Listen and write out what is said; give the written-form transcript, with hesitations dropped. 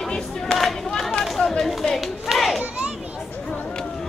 Is to ride in one horse open sleigh. Hey!